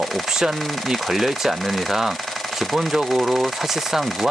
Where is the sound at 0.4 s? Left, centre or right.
Centre.